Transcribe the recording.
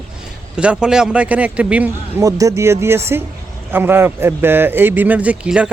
তো যার ফলে আমরা এখানে একটা বিম মধ্যে দিয়ে দিয়েছি। আমরা এই বিমের যে কিলার।